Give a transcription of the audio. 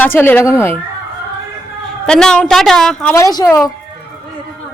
গাছে হলে এরকমই হয়। তা নাও, টাটা, আবার এসো।